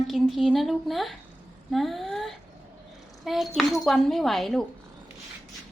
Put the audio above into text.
กินทีนะลูกนะ นะ แม่กินทุกวันไม่ไหวลูก